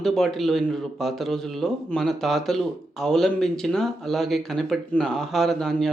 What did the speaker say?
అందుబాటులో లేని పాత రోజుల్లో మన తాతలు అవలంబించిన అలాగే కనిపెట్టిన ఆహార ధాన్యాలు.